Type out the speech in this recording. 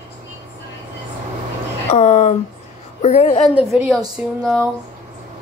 We're gonna end the video soon though.